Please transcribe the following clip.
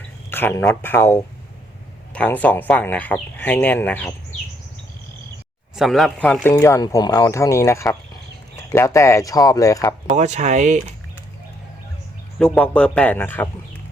ขันน็อตเพลา ทั้งสองฝั่งนะครับ ให้แน่นนะครับ สำหรับความตึงหย่อนผมเอาเท่านี้นะครับ แล้วแต่ชอบเลยครับเราก็ใช้ ลูกบล็อกเบอร์ 8 นะครับ